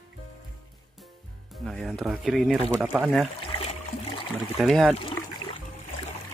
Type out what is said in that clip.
Nah, yang terakhir ini robot apaan ya? Mari kita lihat.